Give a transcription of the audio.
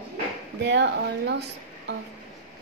There are lots of